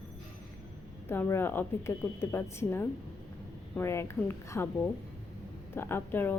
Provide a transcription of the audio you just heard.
তো আমরা অপেক্ষা করতে পারছি না, আমরা এখন খাবো। তো আপনারা।